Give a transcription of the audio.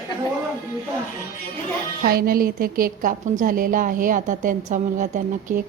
Finally इथे cake कापून झालेला आहे. आता त्यांचा मुलगा त्यांना केक.